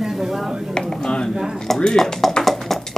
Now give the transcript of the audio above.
Unreal.